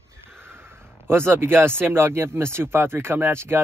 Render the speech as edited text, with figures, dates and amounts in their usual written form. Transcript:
What's up, you guys? Sam Dog, the Infamous 253 coming at you guys.